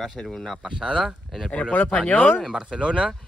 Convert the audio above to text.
Va a ser una pasada en el pueblo español, en Barcelona.